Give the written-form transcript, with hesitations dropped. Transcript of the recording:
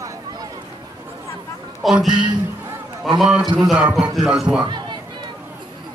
On dit, maman, tu nous as apporté la joie.